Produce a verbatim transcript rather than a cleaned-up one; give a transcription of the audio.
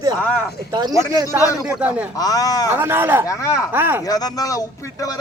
ஆ, தண்ணி உடனே துரியோதனன் தாகம் தீர்த்தானே. போட்டான். ஆ. அதனால. ஏன்னா ஆ. எதா இருந்தாலும் உப்பிட்ட.